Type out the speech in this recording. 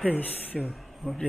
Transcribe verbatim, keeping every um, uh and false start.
Peace.